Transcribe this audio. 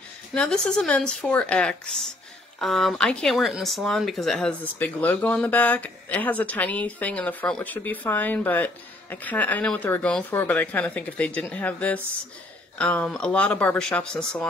Now this is a men's 4X. I can't wear it in the salon because it has this big logo on the back. It has a tiny thing in the front, which would be fine, but I know what they were going for, but I kind of think if they didn't have this, a lot of barbershops and salons